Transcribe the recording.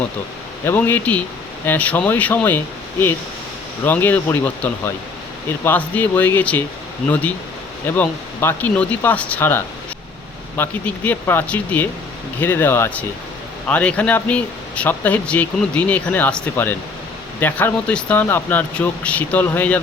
মতো এবং এটি সময়ে সময়ে এর রঙের পরিবর্তন হয়। এর পাশ দিয়ে বয়ে গেছে নদী এবং বাকি নদী পাশ ছাড়া বাকি দিক দিয়ে প্রাচীর দিয়ে ঘিরে দেওয়া আছে। আর এখানে আপনি সপ্তাহের যে কোনো দিনে এখানে আসতে পারেন। দেখার মতো স্থান, আপনার চোখ শীতল হয়ে যাবে।